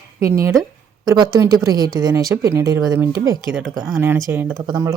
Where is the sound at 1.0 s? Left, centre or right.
Centre.